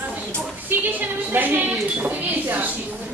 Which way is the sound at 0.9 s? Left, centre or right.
Right.